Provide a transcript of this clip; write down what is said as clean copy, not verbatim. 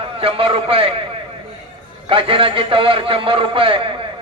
100 रुपये. काशीनाथजी तवर 100 रुपये.